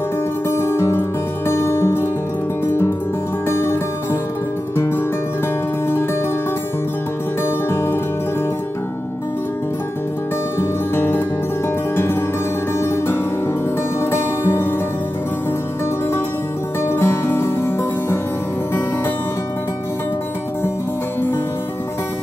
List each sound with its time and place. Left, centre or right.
0.5 s music: left
3.4 s music: left
7.4 s music: left
10.6 s music: left
12.8 s music: left
16.8 s music: left